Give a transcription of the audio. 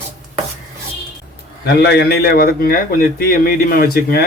நல்லா எண்ணெயில் வதக்குங்க. கொஞ்சம் தீயை மீடியமாக வச்சுக்கோங்க.